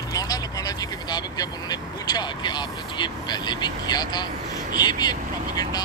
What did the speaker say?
लौंडा लपाड़ा जी के मुताबिक जब उन्होंने पूछा कि आपने तो ये पहले भी किया था, ये भी एक प्रोपेगेंडा।